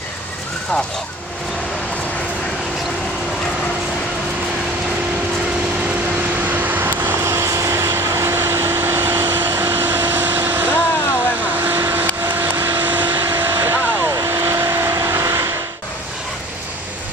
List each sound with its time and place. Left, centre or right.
6.4 s vehicle: right
7.2 s vehicle: right
9.5 s air conditioning: right
11.6 s vehicle: right
14.0 s vehicle: right